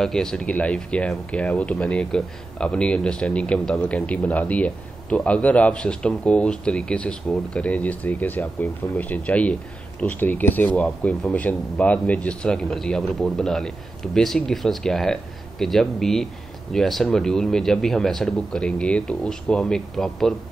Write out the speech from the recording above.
कि एसेट की लाइफ क्या है, वो क्या है, वो तो मैंने एक अपनी अंडरस्टैंडिंग के मुताबिक एंट्री बना दी है। तो अगर आप सिस्टम को उस तरीके से सपोर्ट करें जिस तरीके से आपको इन्फॉर्मेशन चाहिए, तो उस तरीके से वो आपको इन्फॉर्मेशन बाद में जिस तरह की मर्ज़ी आप रिपोर्ट बना लें। तो बेसिक डिफरेंस क्या है कि जब भी जो एसेट मॉड्यूल में जब भी हम एसेट बुक करेंगे तो उसको हम एक प्रॉपर